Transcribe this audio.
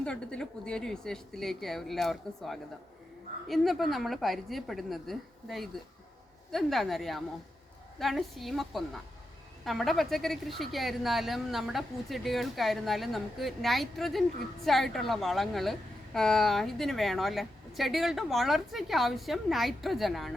തോട്ടത്തിലെ പുതിയൊരു വിശേഷത്തിലേക്ക് എല്ലാവർക്കും സ്വാഗതം. ഇന്നിപ്പോൾ നമ്മൾ പരിചയപ്പെടുന്നത് ഇതെന്താണെന്നറിയാമോ? ഇതാണ് ശീമക്കൊന്ന. നമ്മുടെ പച്ചക്കറി കൃഷിക്കായിരുന്നാലും നമ്മുടെ പൂച്ചെടികൾക്കായിരുന്നാലും നമുക്ക് നൈട്രജൻ റിച്ച് ആയിട്ടുള്ള വളങ്ങൾ ഇതിന് വേണം അല്ലേ? ചെടികളുടെ വളർച്ചയ്ക്ക് ആവശ്യം നൈട്രജനാണ്.